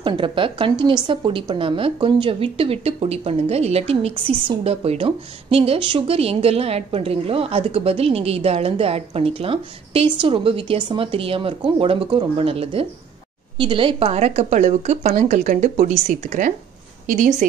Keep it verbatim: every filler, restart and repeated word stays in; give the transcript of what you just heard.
பண்ணுறப்ப கண்டினியூஸாக பொடி பண்ணாமல் கொஞ்சம் விட்டு விட்டு பொடி பண்ணுங்கள், இல்லாட்டி மிக்சி சூடாக போயிடும். நீங்கள் சுகர் எங்கெல்லாம் ஆட் பண்ணுறீங்களோ அதுக்கு பதில் நீங்கள் இதை அளந்து ஆட் பண்ணிக்கலாம். டேஸ்ட்டும் ரொம்ப வித்தியாசமாக தெரியாமல் இருக்கும், உடம்புக்கும் ரொம்ப நல்லது. இதில் இப்போ அரை கப் அளவுக்கு பனங்கல்கண்டு பொடி சேர்த்துக்கிறேன். இதையும் சே